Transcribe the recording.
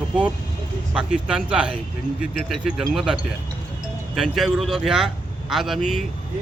Support पाकिस्तानचा आहे, त्यांचे जे त्याचे जन्मदाते आहे, त्यांच्या विरोधात ह्या आज आम्ही.